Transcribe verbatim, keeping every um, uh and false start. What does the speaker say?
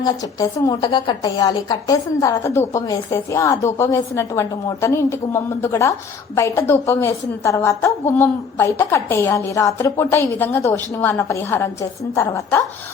చుట్టేసి మూటగా కట్టేయాలి. కట్టేసిన తర్వాత ధూపం వేసేసి ఆ ధూపం వేసినటువంటి మూటని ఇంటి గుమ్మం ముందు కూడా బయట ధూపం వేసిన తర్వాత గుమ్మం బయట కట్టేయాలి. రాత్రిపూట ఈ విధంగా దోష నివారణ పరిహారం చేసిన తర్వాత.